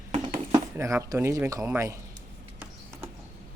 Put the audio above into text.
นะครับ ตัวนี้จะเป็นของใหม่